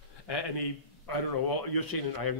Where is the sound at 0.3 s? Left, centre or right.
Left.